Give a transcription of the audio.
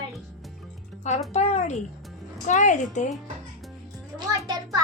हरपावाडी काय आहे तिथे? वॉटर.